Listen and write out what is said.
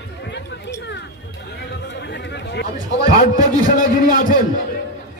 Third পজিশনে যিনি আছেন।